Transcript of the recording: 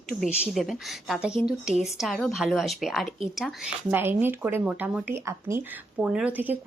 একটু বেশি দেবেন, তাতে কিন্তু টেস্টটা আরও ভালো আসবে। আর এটা ম্যারিনেট করে মোটামুটি আপনি 15 থেকে